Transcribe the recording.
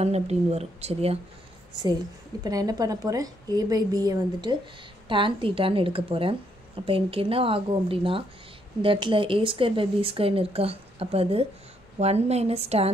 1 அப்படின்னு வரும், சரியா? சரி, இப்போ நான் என்ன பண்ண போகிறேன்? ஏ பை பியை வந்துட்டு tan தீட்டான்னு எடுக்க போகிறேன். அப்போ எனக்கு என்ன ஆகும் அப்படின்னா, இந்த இடத்துல ஏ square by B ஸ்கொயர்னு இருக்கா? அப்போ அது 1 மைனஸ் tan.